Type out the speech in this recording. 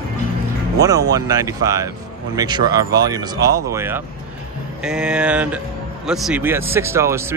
101.95. Want to make sure our volume is all the way up. And let's see, we got $6,